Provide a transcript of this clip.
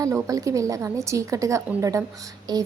లోపలికి వెళ్ళగానే చీకటిగా ఉండడం.